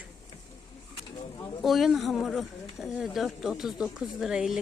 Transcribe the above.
Oyun hamuru 4,39 lira 50.